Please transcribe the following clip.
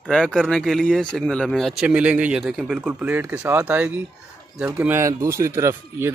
Track करने के लिए सिग्नल हमें अच्छे मिलेंगे। ये देखें बिल्कुल प्लेट के साथ आएगी, जबकि मैं दूसरी तरफ ये।